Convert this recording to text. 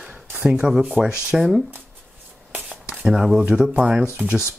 Think of a question and I will do the piles. You just